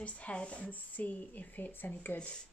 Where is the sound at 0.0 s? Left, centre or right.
Left.